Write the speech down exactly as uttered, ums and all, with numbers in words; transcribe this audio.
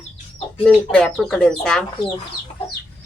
หนึ่งแปดเพิ่นก็เล่นสามคู่